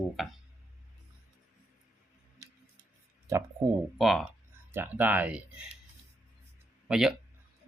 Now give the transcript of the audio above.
กัน จับคู่ก็จะได้ ไม่เยอะ